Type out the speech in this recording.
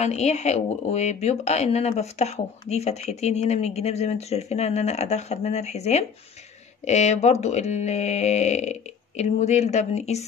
عن إيه؟ وبيبقى ان أنا بفتحه، دي فتحتين هنا من الجناب زي ما أنتم شايفينها، ان أنا ادخل منها الحزام. برضو الموديل ده بنقيس.